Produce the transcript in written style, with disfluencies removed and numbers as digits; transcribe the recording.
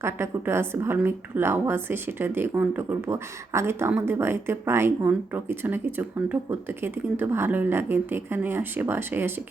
কাটাকুটো আছে, ভাবলাম একটু লাউ আছে সেটা দিয়ে ঘন্ট করব। আগে তো আমাদের বাড়িতে প্রায় ঘন্ট কিছু না কিছু ঘন্ট করতে, খেতে কিন্তু ভালোই লাগে। তো এখানে আসে বাসায় আসে।